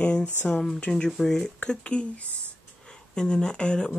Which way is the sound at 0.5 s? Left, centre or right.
Centre.